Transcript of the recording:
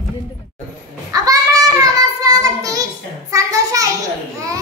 അപ്പൊ നമ്മളെ റോമാസ് വ്ലോഗ് എത്തി. സന്തോഷായി.